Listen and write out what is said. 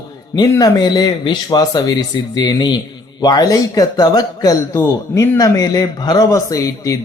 ನಿನ್ನ ಮೇಲೆ ವಿಶ್ವಾಸವಿರಿಸಿದ್ದೇನೆ. ವಅಲೈಕ ತವಕ್ಕಲ್ತು, ನಿನ್ನ ಮೇಲೆ ಭರವಸೆ ಇಟ್ಟಿದ್ದೇನೆ.